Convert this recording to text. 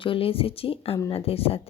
চলে এসেছি আপনাদের সাথে।